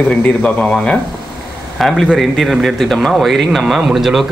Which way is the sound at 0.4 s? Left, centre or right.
Centre.